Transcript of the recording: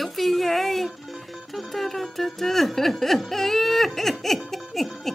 Joepie, jee.